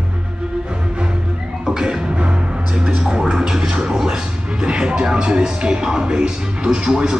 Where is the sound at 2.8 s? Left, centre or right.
Centre.